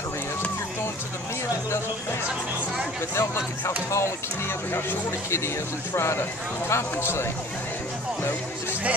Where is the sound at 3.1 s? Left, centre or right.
Left.